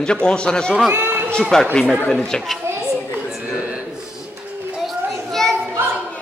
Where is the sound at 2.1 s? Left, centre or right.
Centre.